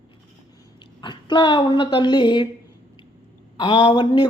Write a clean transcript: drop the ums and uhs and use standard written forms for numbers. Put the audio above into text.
అట్లా ఉన్న తల్లి అవన్నీ.